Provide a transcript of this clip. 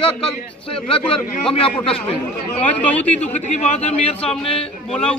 कल से रेगुलर हम यहाँ प्रोटेस्ट में हैं। आज बहुत ही दुखद की बात है, मेयर साहब ने बोला।